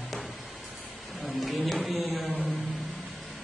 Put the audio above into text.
Những cái.